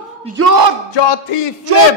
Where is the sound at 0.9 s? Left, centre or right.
Left.